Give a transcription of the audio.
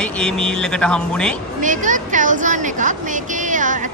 ඒ meal එකට හම්බුනේ. මේක කැල්සෝන් එකක්. මේකේ.